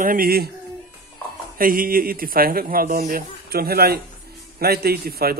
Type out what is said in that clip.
Hemi hi hei hi i tifai vek nghal dawn nia chuan helai lai te i tifai.